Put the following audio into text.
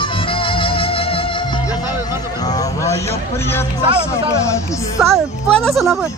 Caballo prieto. ¿Sabe? ¿Puedes o no puedes?